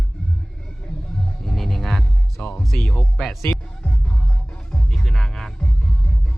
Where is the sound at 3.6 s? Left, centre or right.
Centre.